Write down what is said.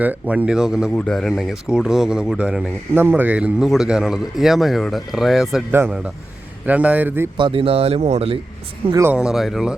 വണ്ടി നോക്കുന്ന കൂട്ടുകാരുണ്ടെങ്കിൽ, സ്കൂട്ടർ നോക്കുന്ന കൂട്ടുകാരുണ്ടെങ്കിൽ നമ്മുടെ കയ്യിൽ ഇന്ന് കൊടുക്കാനുള്ളത് യമഹയുടെ റേസെഡാണ് കേട്ടോ. 2014 മോഡൽ സിംഗിൾ ഓണറായിട്ടുള്ള.